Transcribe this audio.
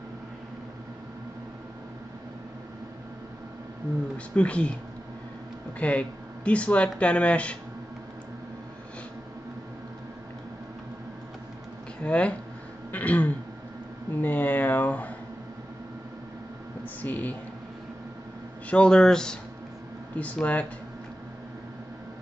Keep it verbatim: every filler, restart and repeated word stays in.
Ooh, spooky. Okay, deselect Dynamesh. Okay. Now, let's see. Shoulders, deselect.